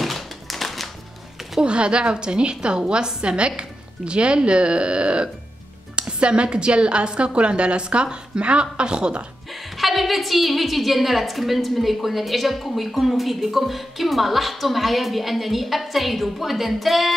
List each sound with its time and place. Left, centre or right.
0.0 s tap: centre
1.6 s a woman's voice: right
9.5 s a woman's voice: centre